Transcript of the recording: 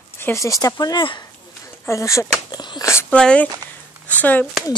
If they step on it, like it should explode. So.